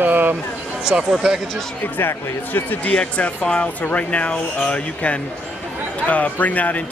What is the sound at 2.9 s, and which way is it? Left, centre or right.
Speech, left.